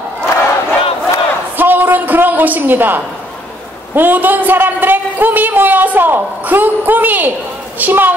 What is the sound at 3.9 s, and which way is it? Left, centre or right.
A man's voice, right.